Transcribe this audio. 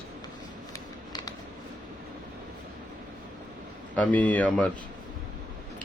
আমি আমার।